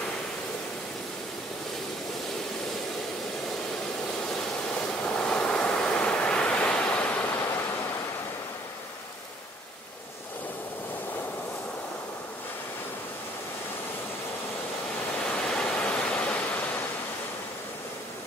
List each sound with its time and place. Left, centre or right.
4.4 s waves: centre
15.2 s waterfall: centre